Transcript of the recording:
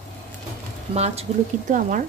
মাছগুলো কিন্তু আমার